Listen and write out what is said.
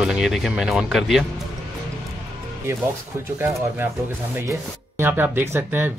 खोलेंगे। ये देखिए मैंने ऑन कर दिया, ये बॉक्स खुल चुका है और मैं आप लोगों के सामने ये यहाँ पे आप देख सकते हैं।